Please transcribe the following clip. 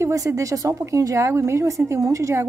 E você deixa só um pouquinho de água e mesmo assim tem um monte de água.